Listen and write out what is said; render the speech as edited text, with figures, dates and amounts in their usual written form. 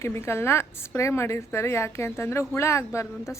ಕೆಮಿಕಲ್ನ spray ಮಾಡಿರ್ತಾರೆ. ಯಾಕೆ ಅಂತಂದರೆ ಹುಳ ಆಗಬಾರ್ದು ಅಂತ.